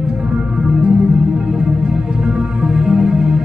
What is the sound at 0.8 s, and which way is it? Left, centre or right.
Music, right.